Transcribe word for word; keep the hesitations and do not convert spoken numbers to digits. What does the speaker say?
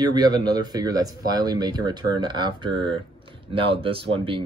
Here we have another figure that's finally making a return after now this one being